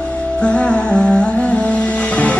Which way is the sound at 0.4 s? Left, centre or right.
Centre.